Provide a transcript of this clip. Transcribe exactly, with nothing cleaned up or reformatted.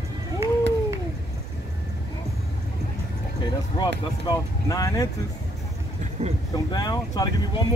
Woo. Okay, that's rough. That's about nine inches. Come down. Try to give me one more.